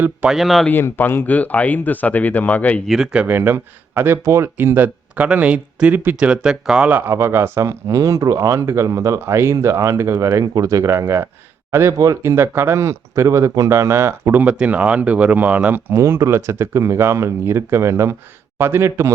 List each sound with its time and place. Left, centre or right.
0.3 s speech: centre
0.7 s speech: left
2.8 s speech: centre
3.1 s speech: centre
3.3 s speech: right
4.5 s speech: right
6.1 s speech: centre
7.1 s speech: right
11.9 s speech: right
14.6 s speech: centre
15.9 s speech: right